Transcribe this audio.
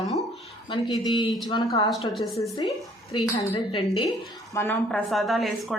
మనకి ఇది each one cost వచ్చేసేసి 300 అండి. మనం ప్రసాదాలు వేసుకోవడానికి.